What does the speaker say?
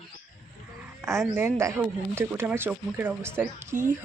And then দেখো ঘুম থেকে উঠে আমার চোখ মুখের অবস্থা কী।